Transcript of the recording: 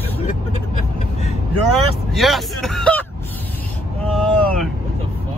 Your ass? Yes. Oh. What the fuck?